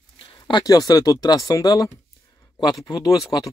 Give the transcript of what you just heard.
Aqui é o seletor de tração dela, 4x2, 4.